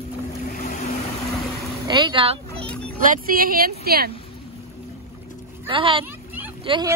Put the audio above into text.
There you go. Let's see a handstand. Go ahead. Do a